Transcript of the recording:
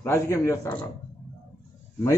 రాజకీయం చేస్తా ఉన్నారు.